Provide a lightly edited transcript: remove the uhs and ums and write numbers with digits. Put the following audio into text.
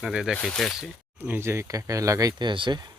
আপনাদের দেখাইতে আসি। এই যে কাকায় লাগাইতে আছে।